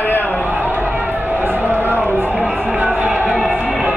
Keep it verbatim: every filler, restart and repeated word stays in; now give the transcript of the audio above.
Amarela.